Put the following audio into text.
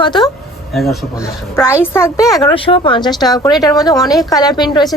কত? 1150 টাকা। প্রাইস থাকবে 1150 টাকা করে। এটার মধ্যে অনেক কালার প্রিন্ট রয়েছে।